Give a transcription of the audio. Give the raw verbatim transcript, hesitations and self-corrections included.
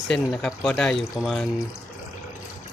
เส้นนะครับก็ได้อยู่ประมาณ